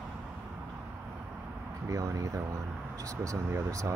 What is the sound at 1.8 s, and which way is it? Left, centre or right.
Speech, right.